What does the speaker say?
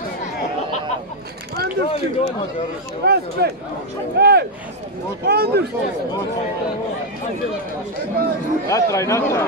Natraj, natraj.